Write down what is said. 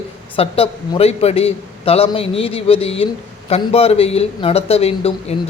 சட்ட முறைப்படி தலைமை நீதிபதியின் கண்பார்வையில் நடத்த வேண்டும்.